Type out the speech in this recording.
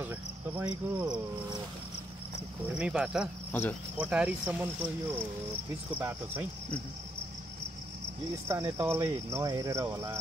तपाईँको घुर्मीबाट हजुर पटारीसम्मको यो बिचको बाटो चाहिँ यो स्थानीय तहले नहेरेर होला।